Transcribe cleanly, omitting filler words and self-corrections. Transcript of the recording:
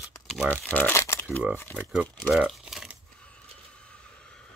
Last pack to make up for that.